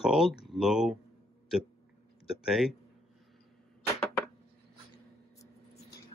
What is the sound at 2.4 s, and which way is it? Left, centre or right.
Speech, centre.